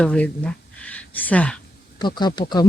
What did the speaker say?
Видно. Все, пока-пока.